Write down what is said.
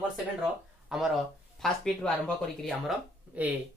7 ର ଆମର first beet ରୁ ଆରମ୍ଭ କରିକିରି ଆମର ଏ।